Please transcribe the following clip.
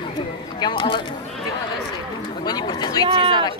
Kámo, ale ty vole, vem si. Oni prostě stojí tři za.